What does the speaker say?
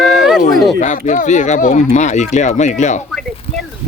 โอ้ ครับ เอฟซีครับผม มาอีกแล้ว มาอีกแล้ว บ่ค่อยได้ยิน